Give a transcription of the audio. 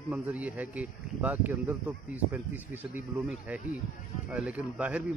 मंज़र ये है कि बाग के अंदर तो 30-35% ब्लूमिंग है ही, लेकिन बाहर भी।